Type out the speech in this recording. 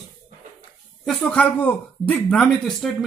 यस्तो खालको दिग्भ्रमित स्टेटमेन्ट।